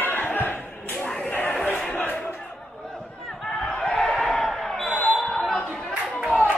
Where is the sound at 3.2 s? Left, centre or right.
Centre.